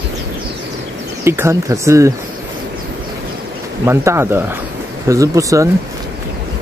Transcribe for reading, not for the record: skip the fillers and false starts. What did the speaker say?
一坑可是蛮大的，可是不深。